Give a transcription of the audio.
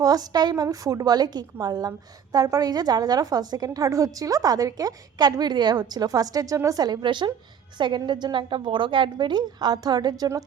First time আমি ফুটবলে kick মারলাম। তারপর এই যে যারা যারা first second third হচ্ছিলো তাদেরকে ক্যাডবেরি দেওয়া হচ্ছিলো। ফার্স্টের জন্য সেলিব্রেশন, সেকেন্ডের জন্য একটা বড় ক্যাডবেরি, আর থার্ডের জন্য।